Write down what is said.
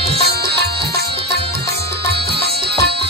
(no speech)